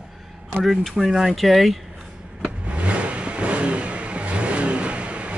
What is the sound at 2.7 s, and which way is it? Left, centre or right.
Vehicle, right.